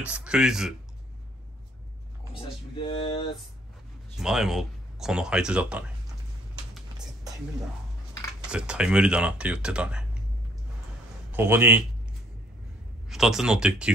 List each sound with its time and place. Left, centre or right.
0.0 s speech: centre
2.7 s speech: centre
4.2 s speech: centre
8.4 s speech: centre
11.3 s a man's voice: centre
13.1 s speech: centre